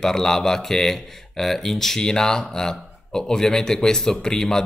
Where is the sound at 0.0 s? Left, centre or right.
Centre.